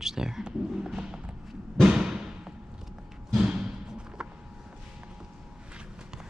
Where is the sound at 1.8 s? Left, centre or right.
Centre.